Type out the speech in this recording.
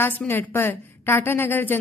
Minute पर टाटानगर।